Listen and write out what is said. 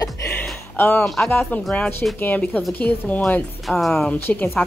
I got some ground chicken because the kids want chicken taco.